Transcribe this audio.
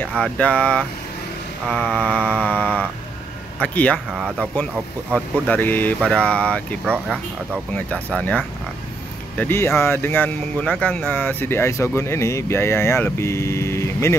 Ada aki ya, ataupun output daripada kiprok ya, atau pengecasan ya. Jadi dengan menggunakan CDI Shogun ini biayanya lebih minim.